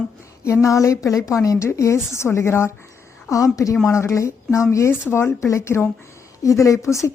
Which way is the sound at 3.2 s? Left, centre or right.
Left.